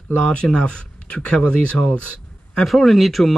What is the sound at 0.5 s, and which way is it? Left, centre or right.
Speech, left.